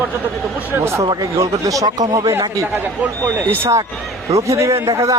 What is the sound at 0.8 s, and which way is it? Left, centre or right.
Speech, right.